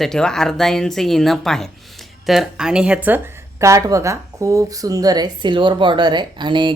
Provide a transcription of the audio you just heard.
ठेवा, अर्धा inch enough आहे. तर आणि ह्याचं काठ बघा, खूप सुंदर आहे, सिल्वर बॉर्डर आहे आणि.